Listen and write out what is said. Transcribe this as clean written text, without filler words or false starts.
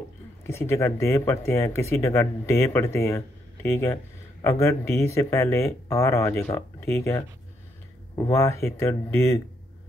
किसी जगह दे पढ़ते हैं, किसी जगह डे पढ़ते हैं, ठीक है। अगर डी से पहले are आ जाएगा, ठीक है, Vad heter du?